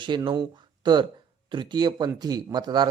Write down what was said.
209 तर तृतीयपंथी मतदार.